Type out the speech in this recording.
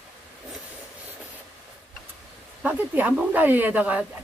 스파게티 한 봉다리에다가.